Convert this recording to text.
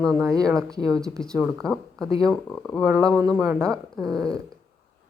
നന്നായി ഇളക്കി യോജിപ്പിച്ച് കൊടുക്കാം. അധികം വെള്ളമൊന്നും വേണ്ട.